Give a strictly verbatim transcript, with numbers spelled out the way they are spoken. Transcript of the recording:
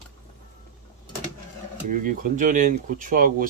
그리고 여기 건져낸 고추하고.